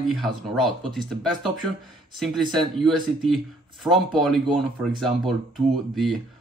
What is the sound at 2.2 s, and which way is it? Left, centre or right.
Speech, centre.